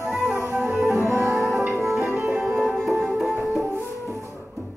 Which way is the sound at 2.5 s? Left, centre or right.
Centre.